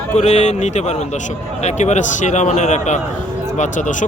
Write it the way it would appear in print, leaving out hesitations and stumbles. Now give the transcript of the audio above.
করে নিতে পারবেন দর্শক, একেবারে সেরা মানের একটা বাচ্চা দর্শক।